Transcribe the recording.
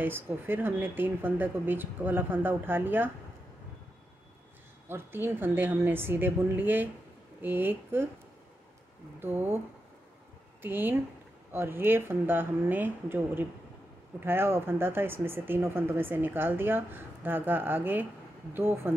इसको फिर हमने 3 फंदे को बीच वाला फंदा उठा लिया और 3 फंदे हमने सीधे बुन लिए, 1 2 3। और ये फंदा हमने जो उठाया हुआ फंदा था इसमें से तीनों फंदों में से निकाल दिया, धागा आगे, 2 फंदे।